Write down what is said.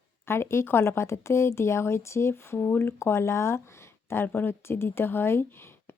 আর এই কলা পাতাতে দেওয়া হয়েছে ফুল, কলা, তারপর হচ্ছে দিতে হয়।